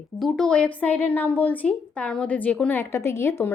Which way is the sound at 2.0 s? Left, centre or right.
Centre.